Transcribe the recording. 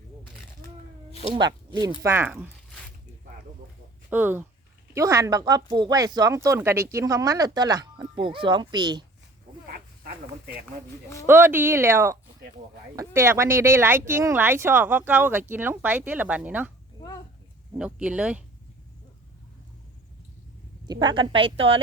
เบิ่งบักลิ้นฟ้า เออ อยู่หั่นบักอ้อปลูกไว้สองต้นก็ได้กินของมันแล้วตัวล่ะ มันปลูก 2 ปี ผมตัดแล้วมันแตกมาดีเด้ เออ ดีแล้ว มันแตกออกหลาย มันแตกวันนี้ได้หลายกิ่งหลายช่อก็เก่าก็กินลงไปติละบัดนี้เนาะ นกกินเลย สิพากันไปต่อ